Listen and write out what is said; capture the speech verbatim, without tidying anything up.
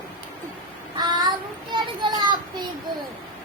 ആൺകുട്ടിയാണ് ഹാപ്പി.